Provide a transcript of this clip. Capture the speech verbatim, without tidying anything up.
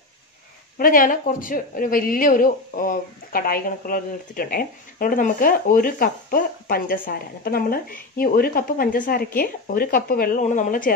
ഇവിടെ ഞാൻ കുറച്ച് ഒരു വലിയൊരു കടായി കണക്കുള്ളത് എടുത്തിട്ടുണ്ടേ. അതുകൊണ്ട് നമുക്ക് ഒരു കപ്പ് പഞ്ചസാര. അപ്പം നമ്മൾ ഈ ഒരു കപ്പ് പഞ്ചസാരയ്ക്ക് ഒരു കപ്പ് വെള്ളമാണ് നമ്മൾ ചേർക്കുന്നത്.